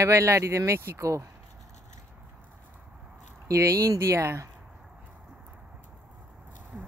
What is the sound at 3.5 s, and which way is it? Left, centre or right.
Speech, right.